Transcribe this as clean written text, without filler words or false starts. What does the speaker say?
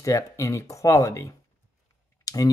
Step inequality. And